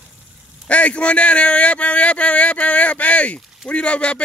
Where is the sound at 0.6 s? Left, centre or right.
Left.